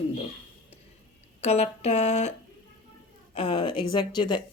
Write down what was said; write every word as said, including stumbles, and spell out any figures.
সুন্দর কালারটা। এক্স্যাক্ট যে।